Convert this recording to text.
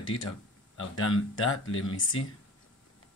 I've done that. Let me see.